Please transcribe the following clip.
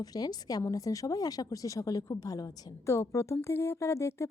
Friends, কেমন আছেন সবাই? আশা করছি সকলে খুব ভালো আছেন। তো প্রথম থেকেই আপনারা দেখতে